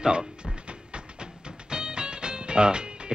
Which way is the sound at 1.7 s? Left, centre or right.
Right.